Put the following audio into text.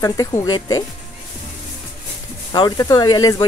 Bastante juguete. Ahorita todavía les voy